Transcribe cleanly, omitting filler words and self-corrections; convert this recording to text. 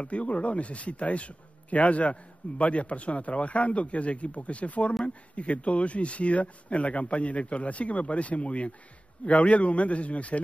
Partido Colorado necesita eso, que haya varias personas trabajando, que haya equipos que se formen y que todo eso incida en la campaña electoral. Así que me parece muy bien. Gabriel Gurméndez es un excelente.